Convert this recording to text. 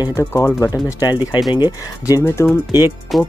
हैं तो call button style दिखाई देंगे, जिनमें तुम एक को